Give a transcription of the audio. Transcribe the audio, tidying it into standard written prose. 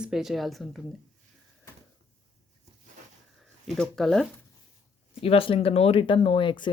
Pay చేయాల్సి ఉంటుంది. ఇది ఒక కలర్. ఇవి అసలు ఇంకా no return, no exchange.